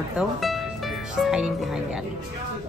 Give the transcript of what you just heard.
Though she's hiding behind Daddy.